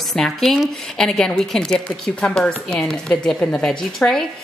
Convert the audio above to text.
Snacking. And again, we can dip the cucumbers in the dip in the veggie tray.